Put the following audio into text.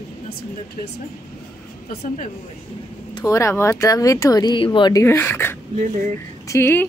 इतना सुंदर ड्रेस है, पसंद है वो भाई? थोड़ा बहुत अभी थोड़ी बॉडी में ले ले। छी।